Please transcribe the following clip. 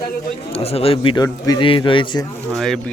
আশা করি B.B রয়েছে। হ্যাঁ।